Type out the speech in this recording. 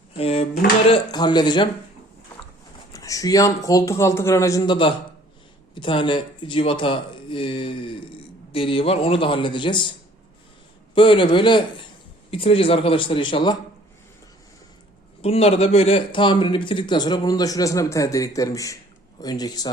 Bunları halledeceğim. Şu yan koltuk altı granajında da bir tane civata deliği var. Onu da halledeceğiz. Böyle böyle bitireceğiz arkadaşlar inşallah. Bunları da böyle tamirini bitirdikten sonra bunun da şurasına bir tane delik delmiş önceki.